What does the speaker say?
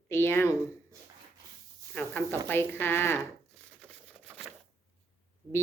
เตียง เอาคำต่อไปค่ะ